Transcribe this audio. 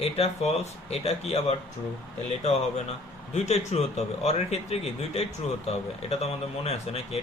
এটা ফলস, এটা কি আবার ট্রু, তাহলে এটাও হবে না। দুইটাই ট্রু হতে হবে। অরের ক্ষেত্রে কি দুইটাই ট্রু হতে হবে, এটা তো আমাদের মনে আছে নাকি?